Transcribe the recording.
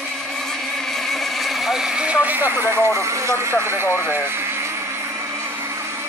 はい、黄色2着でゴール、黄色2着でゴールです。